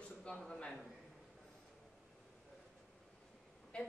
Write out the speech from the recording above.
Προσωπικών δεδομένων.